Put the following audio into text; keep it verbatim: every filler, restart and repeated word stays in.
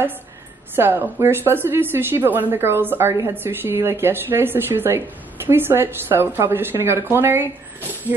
So we were supposed to do sushi, but one of the girls already had sushi like yesterday, so she was like, can we switch? So we're probably just gonna go to culinary. Here.